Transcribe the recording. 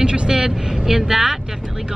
Interested in that, definitely go.